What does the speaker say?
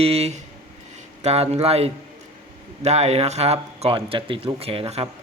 การไล่ ได้นะครับ ก่อนจะติดลูกแขนะครับ